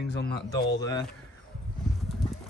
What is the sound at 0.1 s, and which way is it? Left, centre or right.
Speech, left.